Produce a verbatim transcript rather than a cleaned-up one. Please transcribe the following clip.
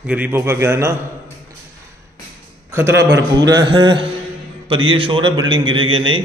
गरीबों का गहना, खतरा भरपूर है, पर ये श्योर है बिल्डिंग गिरेगी नहीं।